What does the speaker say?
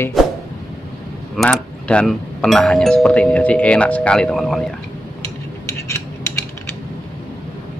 Nut dan penahannya seperti ini. Jadi enak sekali teman-teman ya.